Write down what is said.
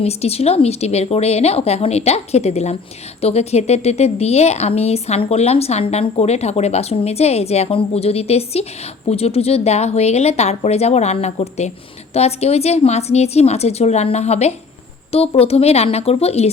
মিষ্টি ছিল, মিষ্টি বের করে এনে ওকে এখন এটা খেতে দিলাম। তো ওকে খেতে টেতে দিয়ে আমি স্নান করলাম। স্নান টান করে ঠাকুরের বাসন মেজে এই যে এখন পুজো দিতে এসেছি। পুজো টুজো দেওয়া হয়ে গেলে তারপরে যাব রান্না করতে। তো আজকে ওই যে মাছ নিয়েছি, মাছের ঝোল রান্না হবে। তো প্রথমেই রান্না করব ইলিশ।